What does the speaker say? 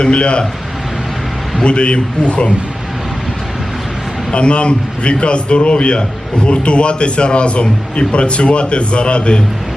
Земля буде їм пухом, а нам віка здоров'я, гуртуватися разом і працювати заради.